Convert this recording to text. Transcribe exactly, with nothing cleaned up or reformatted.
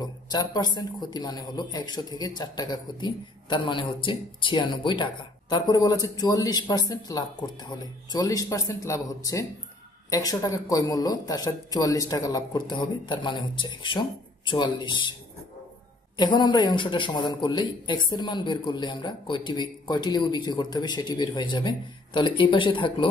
চার পার্সেন্ট ক্ষতি মানে হলো একশো থেকে চার টাকা ক্ষতি, তার মানে হচ্ছে ছিয়ানব্বই টাকা। তারপরে বলা হচ্ছে চুয়াল্লিশ পার্সেন্ট লাভ করতে হলে, চুয়াল্লিশ পার্সেন্ট লাভ হচ্ছে একশো টাকা ক্রয় মূল্য, তার সাথে চুয়াল্লিশ টাকা লাভ করতে হবে, তার মানে হচ্ছে একশো চুয়াল্লিশ। এখন আমরা এই অংশটা সমাধান করলেই এক্স এর মান বের করলে আমরা কয়টি কয়টি লেবু বিক্রি করতে হবে সেটি বের হয়ে যাবে। তাহলে এই পাশে থাকলো।